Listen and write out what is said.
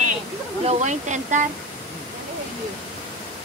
Lo voy a intentar.